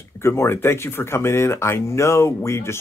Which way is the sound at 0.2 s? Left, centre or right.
Left.